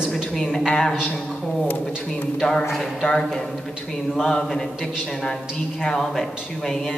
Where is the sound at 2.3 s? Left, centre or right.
Centre.